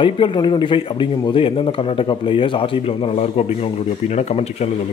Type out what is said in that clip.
IPL 2025 அப்படிங்கும்போது எந்தெந்த Karnataka players ஆர்சிபியில் வந்து நல்லா இருக்கும் அப்படிங்கிற உங்களுடைய ஒப்பீனியனை கமெண்ட் செக்ஷனில் சொல்லுங்கள்.